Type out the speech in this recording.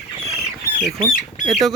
দেখুন, এতে।